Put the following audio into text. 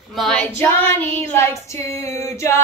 My Johnny likes to jump.